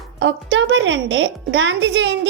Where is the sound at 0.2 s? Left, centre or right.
Right.